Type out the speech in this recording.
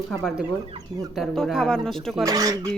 খাবার দেবো, ভুট্টার গুঁড়া, খাবার নষ্ট করে মুরগি।